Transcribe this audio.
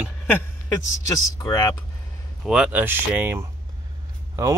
It's just scrap. What a shame.